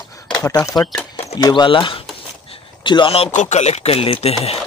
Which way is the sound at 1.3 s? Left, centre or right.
Left.